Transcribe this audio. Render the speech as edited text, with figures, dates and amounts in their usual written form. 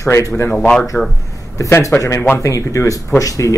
Trades within the larger defense budget. I mean, one thing you could do is push the